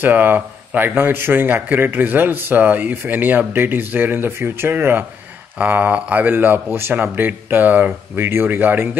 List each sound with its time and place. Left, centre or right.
0.0 s speech: right